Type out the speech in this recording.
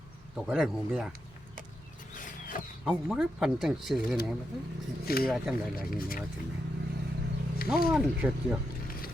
ตกก็เลยหูเมีย เอ้ามันก็พันจังซี่นี่มันสิตีว่าจังไดล่ะนี่ว่าจังได นอนคิดอยู่